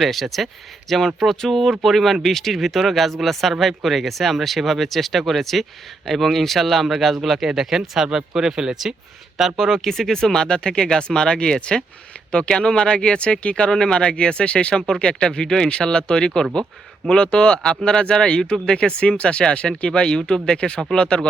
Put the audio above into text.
এসেছে। যেমন প্রচুর পরিমাণ বৃষ্টির ভিতরে গাছগুলো সারভাইভ করে গেছে। আমরা সেভাবে চেষ্টা করেছি এবং ইনশাল্লাহ আমরা গাছগুলোকে দেখেন সারভাইভ করে ফেলেছি। তারপরও কিছু কিছু মাদা থেকে গাছ মারা গিয়েছে। তো কেন মারা গিয়েছে, কি কারণে মারা গিয়েছে সেই সম্পর্কে একটা ভিডিও ইনশাল্লাহ তৈরি করব। মূলত আপনারা যারা ইউটিউব দেখে সিম চাষে আসেন কিংবা ইউটিউব দেখে সফলতার